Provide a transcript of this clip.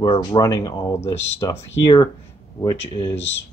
We're running all this stuff here, which is